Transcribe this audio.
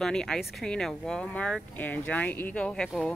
Bunny ice cream at Walmart and Giant Eagle. Heckle.